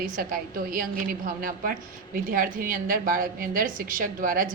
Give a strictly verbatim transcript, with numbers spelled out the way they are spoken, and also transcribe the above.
શકાય, તો એ અંગેની ભાવના પણ વિદ્યાર્થીની અંદર, બાળકની અંદર શિક્ષક દ્વારા.